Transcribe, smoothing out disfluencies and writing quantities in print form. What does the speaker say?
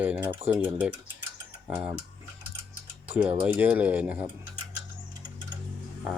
นะครับ เครื่องยนต์เล็ก เผื่อไว้เยอะเลยนะครับ